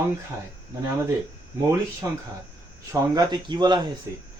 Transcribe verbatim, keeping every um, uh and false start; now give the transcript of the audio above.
সংখ্যায়, মানে আমাদের মৌলিক সংখ্যা সংজ্ঞাতে কি বলা হয়েছে?